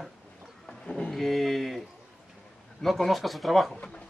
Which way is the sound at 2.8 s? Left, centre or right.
Centre.